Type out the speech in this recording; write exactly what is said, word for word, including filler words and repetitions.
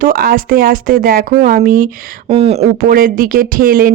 তো আস্তে আস্তে দেখো আমি উপরের দিকে ঠেলে।